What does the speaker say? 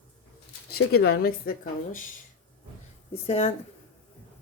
Şekil vermek size kalmış. İsteyen.